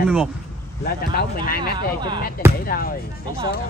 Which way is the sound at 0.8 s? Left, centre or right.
Left.